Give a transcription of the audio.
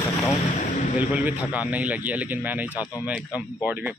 सकता हूँ, बिल्कुल भी थकान नहीं लगी है, लेकिन मैं नहीं चाहता हूँ मैं एकदम बॉडी में।